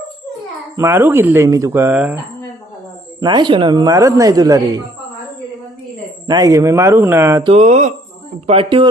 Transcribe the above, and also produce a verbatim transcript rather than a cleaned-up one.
मारू गेल्लय मी तुका? नाही सोना, मी मारत नाही तुला रे. नाही गे, मी मारूक ना तो पाठीवर.